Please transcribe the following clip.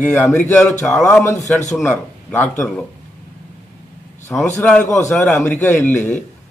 అమెరికాలో చాలామంది ఫ్రెండ్స్ ఉన్నారు డాక్టర్లు. సంవత్సరానికి ఒకసారి అమెరికా వెళ్ళి.